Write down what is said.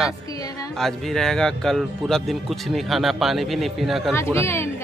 आज भी रहेगा, कल पूरा दिन कुछ नहीं खाना, पानी भी नहीं पीना, कल पूरा।